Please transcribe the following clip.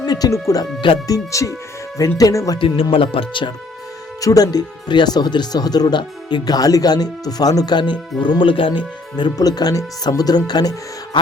అన్నిటిని కూడా గద్దించి వెంటనే వాటిని నిమ్మలపరిచాడు. చూడండి ప్రియ సహోదరి సహోదరుడా, ఈ గాలి కానీ, తుఫాను కానీ, ఉరుములు కానీ, మెరుపులు కానీ, సముద్రం కానీ.